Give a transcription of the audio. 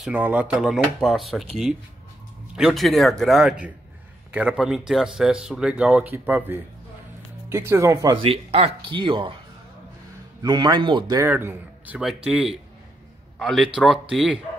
Senão a lata ela não passa aqui. Eu tirei a grade, que era pra mim ter acesso legal aqui pra ver. O que que vocês vão fazer aqui, ó? No mais moderno, você vai ter a letra T.